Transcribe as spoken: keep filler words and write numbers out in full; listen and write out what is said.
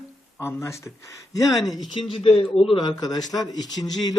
Anlaştık. Yani ikinci de olur arkadaşlar. İkinci ile